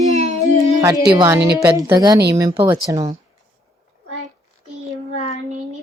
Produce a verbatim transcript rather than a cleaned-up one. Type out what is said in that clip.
అట్టి వానిని పెద్దగా నియమింపవచ్చును. అట్టి వానిని.